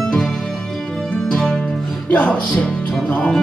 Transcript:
Jag har sett honom.